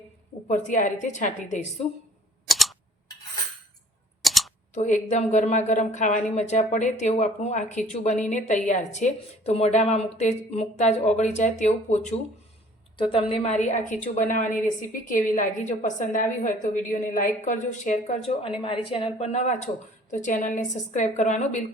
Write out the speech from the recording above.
ઉપરથી આ રીતે છાંટી દઈશું. તો એકદમ ગરમા ગરમ ખાવાની મજા પડે તેવું આપણું આ ખીચું બનીને તૈયાર છે. તો મોઢામાં મૂકતા જ ઓગળી જાય તેવું પોચું. તો તમને મારી આ ખીચું બનાવવાની રેસીપી કેવી લાગી? જો પસંદ આવી હોય તો વિડીયોને લાઇક કરજો, શેર કરજો અને મારી ચેનલ પર નવા છો તો ચેનલને સબસ્ક્રાઈબ કરવાનું બિલકુલ.